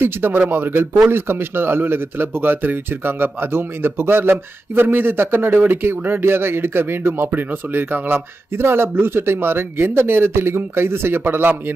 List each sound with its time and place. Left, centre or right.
0.0 s speech: right